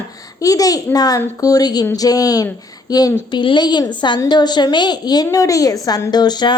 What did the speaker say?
இதை நான் கூறுகின்றேன். என் பிள்ளையின் சந்தோஷமே என்னுடைய சந்தோஷம்.